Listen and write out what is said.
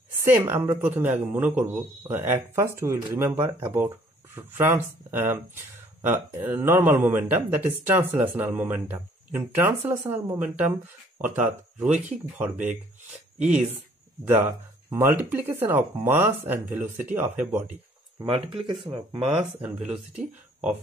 Same আমরা প্রথমে আগে মনে করব, at first will remember about normal momentum, that is translational momentum. In translational momentum অর্থাৎ রৈখিক ভরবেগ is the multiplication of mass and velocity of a body. Multiplication of mass and velocity of